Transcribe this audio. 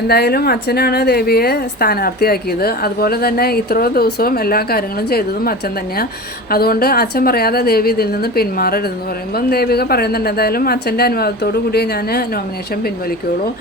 എന്തായാലും അച്ഛനാണ് ദേവിയെ സ്ഥാനാർത്ഥിയാക്കിയത്. അതുപോലെ തന്നെ ഇത്രയോ ദിവസവും എല്ലാ കാര്യങ്ങളും ചെയ്തതും അച്ഛൻ തന്നെയാണ്. അതുകൊണ്ട് അച്ഛൻ പറയാതെ ദേവി ഇതിൽ നിന്ന് പിന്മാറരുതെന്ന് പറയുമ്പം ദേവിക പറയുന്നുണ്ട്, എന്തായാലും അച്ഛന്റെ അനുവാദത്തോടു കൂടിയേ ഞാൻ നോമിനേഷൻ പിൻവലിക്കുകയുള്ളൂ.